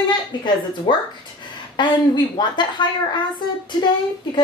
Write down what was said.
It because it's worked, and we want that higher acid today because